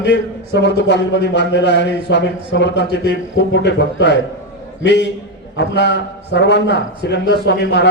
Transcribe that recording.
मंदिर समर्थ कॉलेजमध्ये बांधलेलं आहे आणि स्वामी समर्थांचे ते खूप मोठे भक्त आहेत. मी आपणा सर्वांना श्री रंगदास स्वामी महाराज.